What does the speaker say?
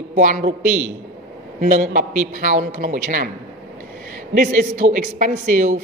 1000រូពីនិង12ផោនក្នុងមួយឆ្នាំ។ This is too expensive.